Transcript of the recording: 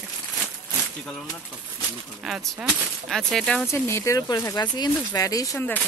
মিষ্টি কালার না, blue colour. আচ্ছা আচ্ছা, এটা হচ্ছে নেটের উপরে থাকবে। আজকে কিন্তু ভ্যারিয়েশন দেখা।